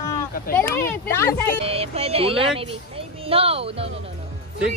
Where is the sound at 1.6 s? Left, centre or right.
Right.